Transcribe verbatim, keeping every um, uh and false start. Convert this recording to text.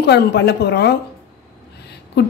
குழம்பு பண்ண போகிறோம்.